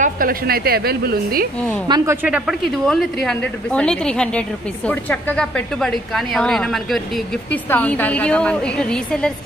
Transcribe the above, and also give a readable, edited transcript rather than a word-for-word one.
Of collection అయితే available ఉంది. మనకు వచ్చేటప్పటికి ఇది only 300 rupees. Only 300 rupees. ఇప్పుడు చక్కగా పెట్టుబడి కానీ ఎవరైనా మనకి గిఫ్ట్ ఇస్తా ఈ ఉంటారు కదా మనకి. వీడియో ఇటు రీసెల్లర్స్.